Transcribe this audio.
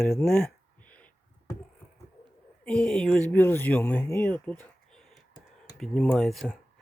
Зарядне і USB розйоми. І отут піднімається.